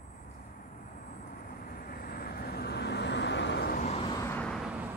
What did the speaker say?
(no speech)